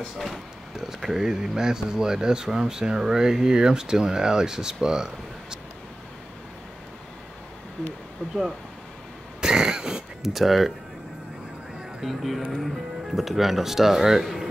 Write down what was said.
That's crazy. Max is like, that's where I'm sitting right here. I'm stealing Alex's spot. Yeah, what's up? You tired? Indeed I am. But the grind don't stop, right?